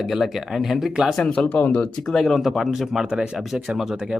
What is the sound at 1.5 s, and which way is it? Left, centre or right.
Speech, left.